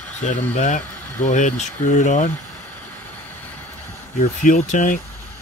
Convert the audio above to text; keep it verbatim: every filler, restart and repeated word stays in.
Set them back. Go ahead and screw it on. Your fuel tank.